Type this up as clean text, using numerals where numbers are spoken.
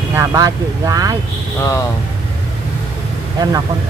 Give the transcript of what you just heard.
Nhà ba chị gái. Em là con.